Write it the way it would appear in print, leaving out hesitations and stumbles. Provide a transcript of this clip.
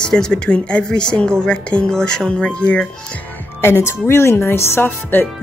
Distance between every single rectangle is shown right here, and it's really nice, soft,